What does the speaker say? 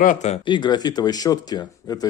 И графитовой щетки. Это